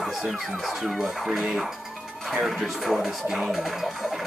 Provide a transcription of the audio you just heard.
The Simpsons to create characters for this game.